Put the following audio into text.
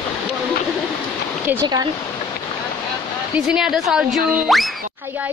Kece kan? Di sini ada salju. Hai guys.